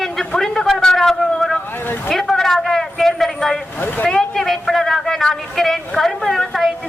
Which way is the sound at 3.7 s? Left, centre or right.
Left.